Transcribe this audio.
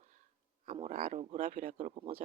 আমরা আরও ঘোরাফেরা করবো, মজা।